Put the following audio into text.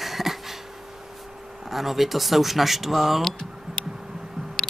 Ano, Vito se už naštval.